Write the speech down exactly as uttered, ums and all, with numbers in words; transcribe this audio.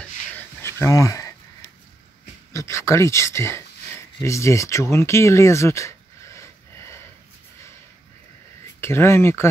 Прямо тут в количестве. Везде чугунки лезут. Керамика.